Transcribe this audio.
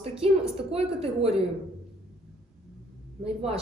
З такою категорією найважче.